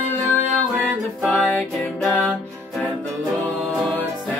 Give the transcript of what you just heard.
When the fire came down and the Lord.